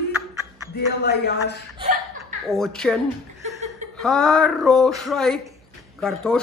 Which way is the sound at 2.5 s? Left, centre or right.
Centre.